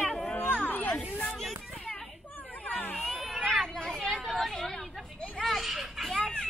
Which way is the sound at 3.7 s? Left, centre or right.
Centre.